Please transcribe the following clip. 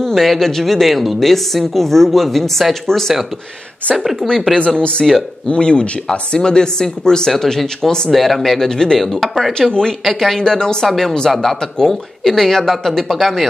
Mega dividendo de 5,27%. Sempre que uma empresa anuncia um yield acima de 5%, a gente considera mega dividendo. A parte ruim é que ainda não sabemos a data com e nem a data de pagamento.